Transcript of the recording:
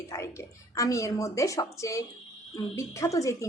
তারিখে। আমি এর মধ্যে সবচেয়ে বিখ্যাত যে